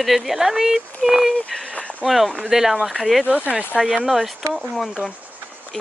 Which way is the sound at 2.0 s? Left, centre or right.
Centre.